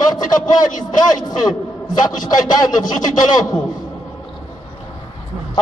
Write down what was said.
Arcykapłani, zdrajcy, zakuć w kajdany, wrzucić do lochów.